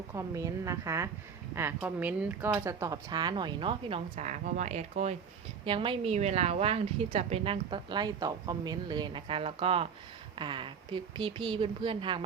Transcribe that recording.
คอมเมนต์นะคะ คอมเมนต์ก็จะตอบช้าหน่อยเนาะพี่น้องจ๋าเพราะว่าแอดก็ ยังไม่มีเวลาว่างที่จะไปนั่งไล่ตอบคอมเมนต์เลยนะคะ แล้วก็ พี่ๆเพื่อนๆทาง